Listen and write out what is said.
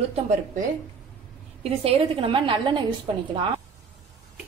உளுத்தம்பருப்பு. இது செய்யறதுக்கு நம்ம நல்லெண்ணெய் யூஸ் பண்ணிக்கலாம்.